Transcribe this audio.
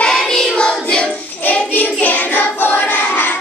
Penny will do if you can't afford a hat.